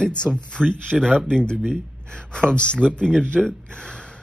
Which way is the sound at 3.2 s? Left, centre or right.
Left.